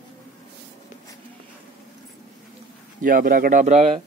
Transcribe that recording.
ये अबरा कडाबरा है।